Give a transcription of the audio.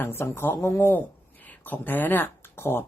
หนังสังเคราะห์โง่ๆ ของแท้เนี่ยขอบ